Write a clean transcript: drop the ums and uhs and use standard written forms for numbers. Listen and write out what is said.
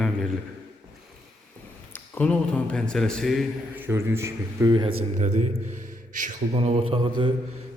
Verilib. Qonaq otağının pəncərəsi gördüyünüz kimi böyük həcmdədir. İşıqlı qonaq otağıdır.